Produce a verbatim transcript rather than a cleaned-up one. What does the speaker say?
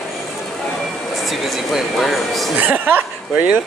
I was too busy playing Worms. Were you?